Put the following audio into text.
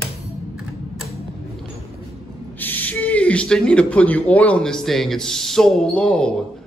Sheesh, they need to put new oil in this thing. It's so low.